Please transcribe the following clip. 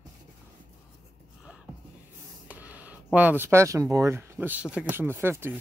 Wow, the Spansion board. This, I think, is from the 50s.